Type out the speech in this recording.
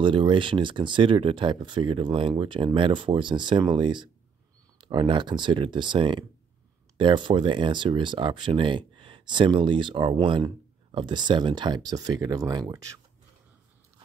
Alliteration is considered a type of figurative language, and metaphors and similes are not considered the same. Therefore, the answer is option A. Similes are one of the 7 types of figurative language.